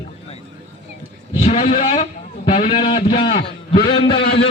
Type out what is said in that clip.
शिवाजीराव पाहुण्याला घ्या. वीरेंद्र राजे.